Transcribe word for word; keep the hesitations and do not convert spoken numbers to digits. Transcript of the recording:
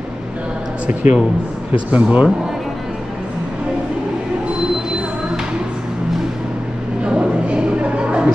Esse aqui é o Resplendor.